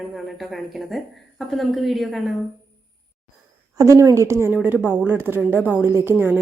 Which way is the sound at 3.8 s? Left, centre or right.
Right.